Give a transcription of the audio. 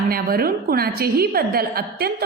सांगण्यावरून कुणाचेही बद्दल अत्यंत.